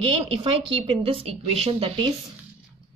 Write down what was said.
Again, if I keep in this equation, that is